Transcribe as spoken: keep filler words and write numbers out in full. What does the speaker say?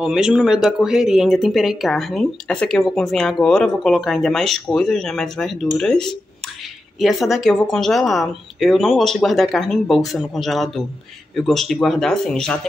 Mesmo no meio da correria, ainda temperei carne. Essa aqui eu vou cozinhar agora, vou colocar ainda mais coisas, né? Mais verduras. E essa daqui eu vou congelar. Eu não gosto de guardar carne em bolsa no congelador. Eu gosto de guardar assim, já.